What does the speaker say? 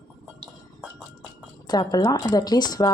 சாப்பிட்லாம். இது அட்லீஸ்ட்.